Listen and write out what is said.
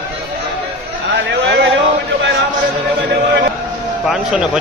500 ને.